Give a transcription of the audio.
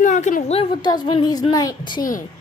Not gonna live with us when he's 19.